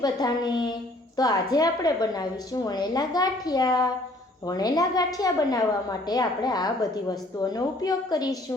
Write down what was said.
બધાને. તો આજે આપણે બનાવીશું વણેલા ગાંઠિયા. વણેલા ગાંઠિયા બનાવવા માટે આપણે આ બધી વસ્તુઓનો ઉપયોગ કરીશું.